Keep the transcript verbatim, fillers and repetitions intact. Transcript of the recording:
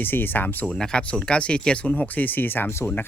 สี่ สาม ศูนย์ นะครับ ศูนย์ เก้า สี่ เจ็ด ศูนย์ หก สี่ สี่ สาม ศูนย์นะ